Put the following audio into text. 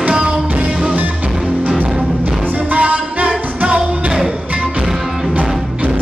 Door neighbor. She's my next door neighbor.